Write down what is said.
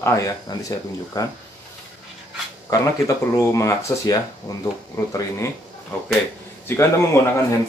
Ya, nanti saya tunjukkan. Karena kita perlu mengakses ya untuk router ini. Oke, jika Anda menggunakan.